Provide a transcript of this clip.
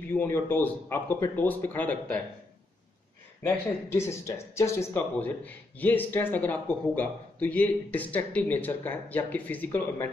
You on your toes, आपको अपने toes पे खड़ा रखता है। नेक्स्ट है डिसस्ट्रेस, जस्ट इसका अपोजिट। ये स्ट्रेस अगर आपको होगा तो ये डिस्ट्रक्टिव नेचर का है, ये आपके फिजिकल और मेंटल।